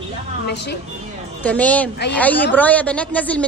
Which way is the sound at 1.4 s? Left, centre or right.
Centre.